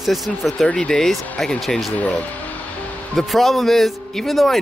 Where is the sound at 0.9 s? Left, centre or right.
Centre.